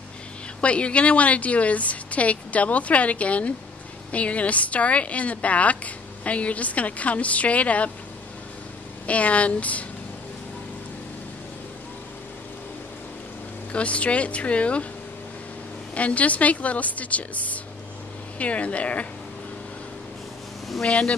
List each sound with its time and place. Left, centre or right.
0.6 s speech: left
9.0 s speech: left
13.7 s speech: left
15.9 s speech: left
20.8 s speech: left